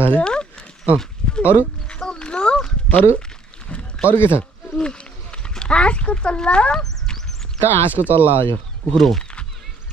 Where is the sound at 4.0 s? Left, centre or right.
Left.